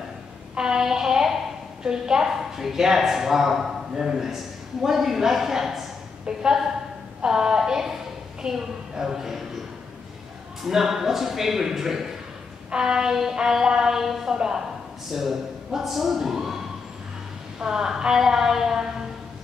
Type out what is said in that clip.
I have three cats. Three cats. Wow, very nice. Why do you like cats? Because it's cute. Okay, good. Now, what's your favorite drink? I like soda. So, what soda do you like? I like.